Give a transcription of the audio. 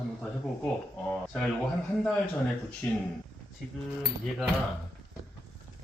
한번 더 해보고 제가 요거 한 달 전에 붙인, 지금 얘가.